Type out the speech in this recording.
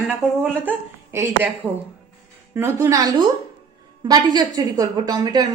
রান্না করবো বলো তো? এই দেখো নতুন আলু বাটি চচ্চড়ি করবো, টমেটো।